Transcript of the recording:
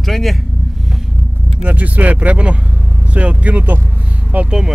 Znači sve je prebano, sve je otkinuto, ali to mu je.